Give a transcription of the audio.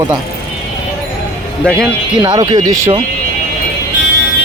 কথা। দেখেন কি নারকীয় দৃশ্য।